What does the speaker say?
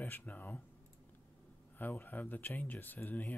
Now, I will have the changes in here.